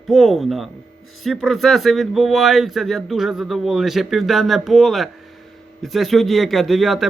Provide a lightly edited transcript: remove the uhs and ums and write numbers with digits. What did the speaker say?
Повна. Всі процеси відбуваються, я дуже задоволений. Ще південне поле. І це сьогодні яке 9.